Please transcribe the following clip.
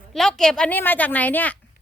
แล้วเก็บอันนี้มาจากไหนเนี่ย?